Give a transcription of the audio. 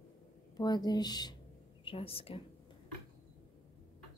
بعدش رس کن.